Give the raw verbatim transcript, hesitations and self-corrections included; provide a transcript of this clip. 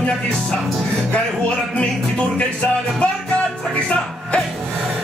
Jakissa. Käy huorat minkki turkeissaan ja varkaat sakissa. Hei!